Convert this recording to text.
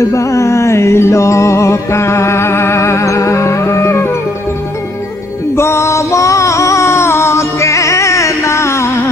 বাল্যকাল গমকে।